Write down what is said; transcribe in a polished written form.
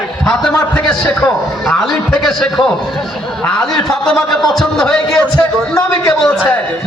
ফাতেমার থেকে শেখো, আলীর থেকে শেখো। আলীর ফাতেমাকে পছন্দ হয়ে গিয়েছে, নবীকে বলছে।